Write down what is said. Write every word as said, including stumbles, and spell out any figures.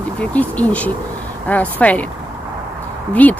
в якійсь іншій е, сфері. Від